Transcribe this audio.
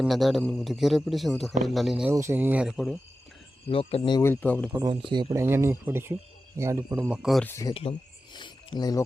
એના દાડમનું બધું ઘેરે પડ્યું છે. હું તો ખાલી લઈને આવ્યો છે અહીંયા હારે પડ્યો. લોકેટ નહીં ઓઇલ પર આપણે પડવાનું છે. આપણે અહીંયા નહીં પડીશું, અહીંયા આડું પડવામાં કર છે એટલે.